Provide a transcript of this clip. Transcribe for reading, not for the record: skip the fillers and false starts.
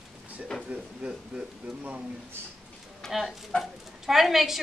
Good morning. Try to make sure.